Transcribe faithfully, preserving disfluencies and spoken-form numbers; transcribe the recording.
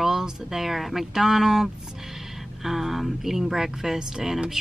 They are at McDonald's, um, eating breakfast, and I'm sure